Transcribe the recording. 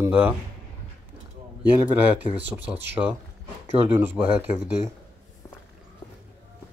Yeni bir həyət evi çıxıb satışa. Gördüyünüz bu həyət evidir.